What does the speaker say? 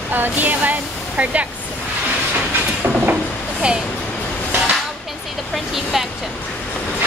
DIY products. Okay, now we can see the print effect.